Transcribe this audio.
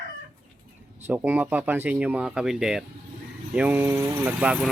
So kung mapapansin nyo mga kawilder, yung nagbago.